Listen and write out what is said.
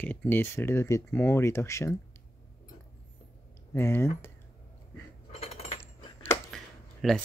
Okay, it needs a little bit more reduction. And let's